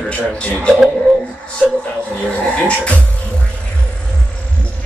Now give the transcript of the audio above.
Return to the homeworld several thousand years in the future.